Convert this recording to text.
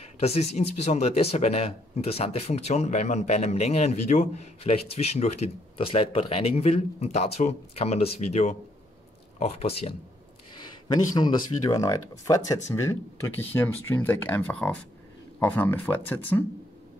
Das ist insbesondere deshalb eine interessante Funktion, weil man bei einem längeren Video vielleicht zwischendurch das Lightboard reinigen will und dazu kann man das Video auch pausieren. Wenn ich nun das Video erneut fortsetzen will, drücke ich hier im Stream Deck einfach auf Aufnahme fortsetzen.